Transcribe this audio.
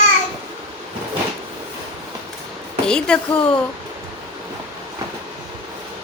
এই দেখো।